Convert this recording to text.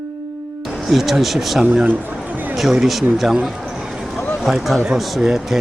2013년 겨울의 심장 바이칼 호수의.